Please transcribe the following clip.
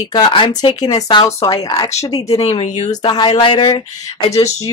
I'm taking this out, so I actually didn't even use the highlighter. I just